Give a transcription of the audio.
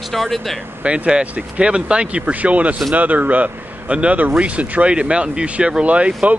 Started there. Fantastic. Kevin, thank you for showing us another recent trade at Mountainview Chevrolet. Folks,